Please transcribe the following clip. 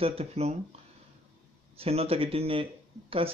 Teflón. Se nota que tiene casi